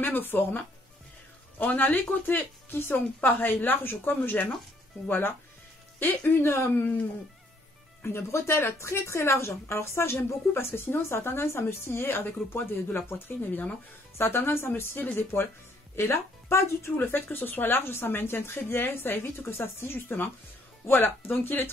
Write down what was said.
Même forme. On a les côtés qui sont pareils, larges comme j'aime. Voilà. Et une bretelle très très large. Alors ça j'aime beaucoup parce que sinon ça a tendance à me scier avec le poids de la poitrine évidemment. Ça a tendance à me scier les épaules. Et là, pas du tout. Le fait que ce soit large, ça maintient très bien. Ça évite que ça scie justement. Voilà. Donc il est